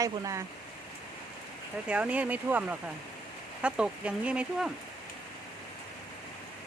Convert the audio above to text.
พูนา แถวๆนี้ไม่ท่วมหรอกค่ะ ถ้าตกอย่างนี้ไม่ท่วม